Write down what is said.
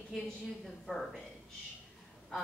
Gives you the verbiage.